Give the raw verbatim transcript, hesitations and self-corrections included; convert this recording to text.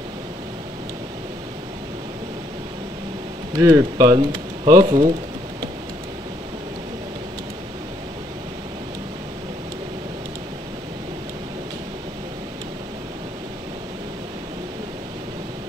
日本和服。